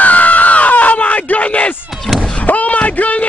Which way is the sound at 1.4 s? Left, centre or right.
Left.